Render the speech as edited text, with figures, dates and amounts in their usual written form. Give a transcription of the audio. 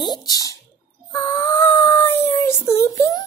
H? Oh, you're sleeping?